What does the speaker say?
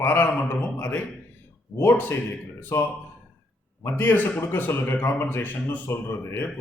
பாராளுமன்றமும் அதை ஓட் செய்திருக்கிறது. ஸோ மத்திய அரசு கொடுக்க சொல்லுங்க காம்பன்சேஷன் சொல்றது.